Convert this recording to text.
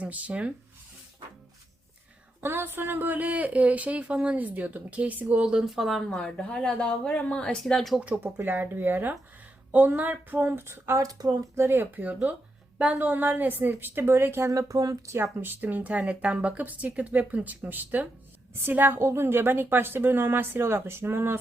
Çizmişim. Ondan sonra böyle şeyi falan izliyordum. Casey Golden falan vardı. Hala daha var ama eskiden çok çok popülerdi bir ara. Onlar prompt, art promptları yapıyordu. Ben de onlardan esinlenip işte böyle kendime prompt yapmıştım internetten bakıp Secret Weapon çıkmıştı. Silah olunca ben ilk başta böyle normal silah olarak düşündüm. Ondan